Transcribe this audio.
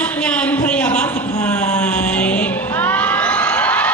งานภรรยาบ้านสุดท้าย